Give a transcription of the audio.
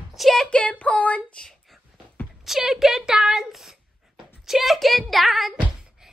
Chicken punch. Chicken dance. Chicken dance.